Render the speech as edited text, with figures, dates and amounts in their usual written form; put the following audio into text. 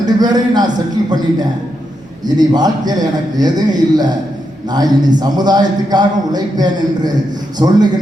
ரெண்டு பேரையும் நான் செட்டில் பண்ணிட்டேன். இனி வாழ்க்கையில் எனக்கு எதுவும் இல்லை, நான் இனி சமுதாயத்துக்காக உழைப்பேன் என்று சொல்லுகின்ற.